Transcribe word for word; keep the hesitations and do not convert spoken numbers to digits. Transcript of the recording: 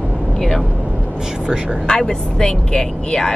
You know. For sure. I was thinking, yeah,